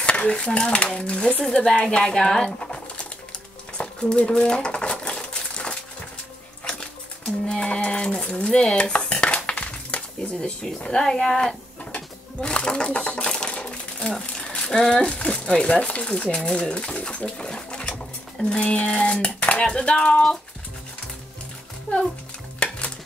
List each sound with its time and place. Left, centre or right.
0.0 s dishes: left
0.3 s speech: centre
3.7 s a sound: centre
8.3 s dishes: centre
11.0 s speech: centre
11.8 s sewing machine: left
14.5 s a sound: centre
14.8 s speech: centre
22.6 s dishes: left